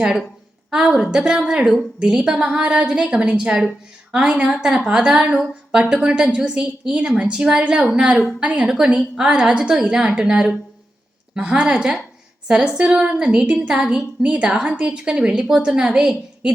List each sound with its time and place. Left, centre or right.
0.7 s a woman's voice: centre